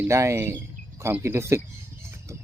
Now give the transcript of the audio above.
ได้ความคิดรู้สึก